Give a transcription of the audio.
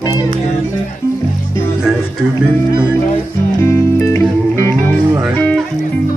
After midnight, in the moonlight.